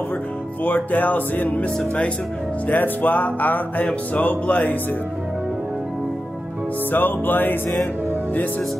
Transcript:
Over 4,000, Mr. Mason. That's why I am so blazing. So blazing. This is